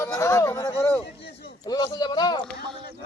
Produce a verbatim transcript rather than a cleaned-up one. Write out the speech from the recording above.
তুমি বাসে যাবে না?